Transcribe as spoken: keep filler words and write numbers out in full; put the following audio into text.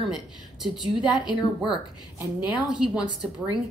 To do that inner work. And now he wants to bring